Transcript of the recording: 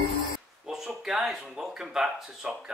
What's up guys, and welcome back to Top